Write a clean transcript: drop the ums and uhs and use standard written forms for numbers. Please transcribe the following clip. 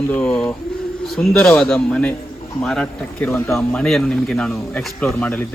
ಒಂದು ಸುಂದರವಾದ ಮನೆ, ಮಾರಾಟಕ್ಕಿರುವಂತಹ ಮನೆಯನ್ನು ನಿಮಗೆ ನಾನು ಎಕ್ಸ್ಪ್ಲೋರ್ ಮಾಡಲಿದ್ದೇನೆ.